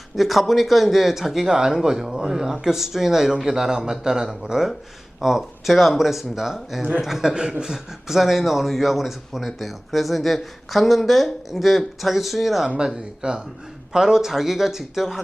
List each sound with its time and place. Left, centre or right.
0.2 s speech: centre
12.6 s speech: centre